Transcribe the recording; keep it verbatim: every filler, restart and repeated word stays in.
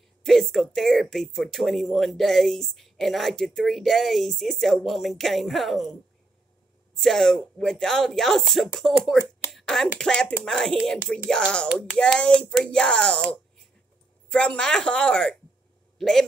physical therapy for twenty-one days. And after three days, this old woman came home. So with all y'all support, I'm clapping my hand for y'all. Yay for y'all. From my heart. Let